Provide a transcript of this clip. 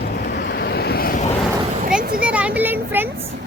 Friends, ఇదే railway line friends.